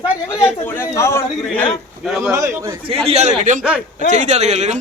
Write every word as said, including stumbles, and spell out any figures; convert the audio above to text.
அதே போல காவல்துறையினர் செய்தியாளர்களிடம் செய்தியாளர்களிடம்.